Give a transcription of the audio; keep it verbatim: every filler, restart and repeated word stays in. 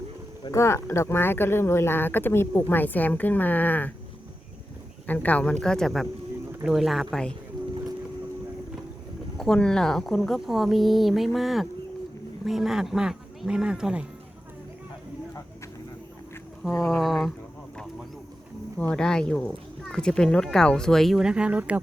ก็ดอกไม้ก็เริ่มโรยลา ก็จะมีปลูกใหม่แซมขึ้นมา อันเก่ามันก็จะแบบโรยลาไป คนเหรอ คนก็พอมีไม่มาก ไม่มากมาก ไม่มากเท่าไหร่ พอ พอได้อยู่ คือจะเป็นรถเก่าสวยอยู่นะคะ รถเก่า